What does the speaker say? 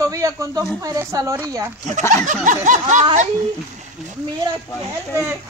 Llovía con dos mujeres a la orilla. Ay, mira que él ve.